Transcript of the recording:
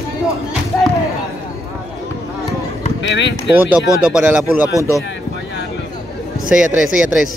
Punto, punto para la pulga, punto. 6-3, 6-3.